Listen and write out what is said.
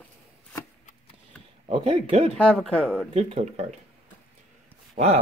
Okay, good. Have a code. Good code card. Wow.